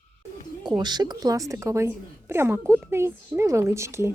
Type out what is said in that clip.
Кошик пластиковий, прямокутний, невеличкий.